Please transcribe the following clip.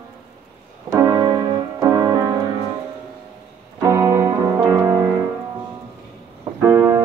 (no speech)